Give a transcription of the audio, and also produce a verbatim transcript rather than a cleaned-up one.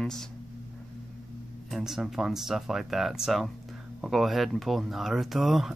And some fun stuff like that. So we'll go ahead and pull Naruto.